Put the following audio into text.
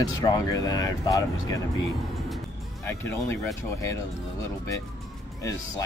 It's stronger than I thought it was going to be. I could only retrohead a little bit. It is